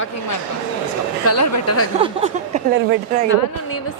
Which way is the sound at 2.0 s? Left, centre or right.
Centre.